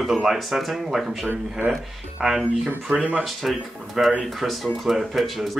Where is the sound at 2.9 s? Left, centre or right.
Right.